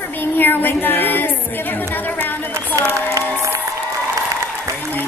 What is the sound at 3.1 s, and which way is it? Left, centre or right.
Music, right.